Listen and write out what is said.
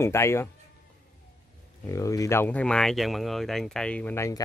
Miền Tây không? Đi đâu cũng thấy mai hết trơn bạn ơi, đây cây bên đây.